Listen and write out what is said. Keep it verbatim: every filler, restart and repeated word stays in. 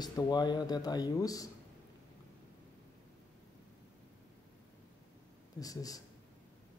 This is the wire that I use. This is